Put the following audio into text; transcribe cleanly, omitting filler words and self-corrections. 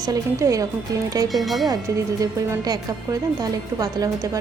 তাহলে কিন্তু এরকম ক্রিমি টাইপের হবে। আর যদি দুধের পরিমাণটা 1 কাপ করে দেন তাহলে একটু পাতলা হতে পারে।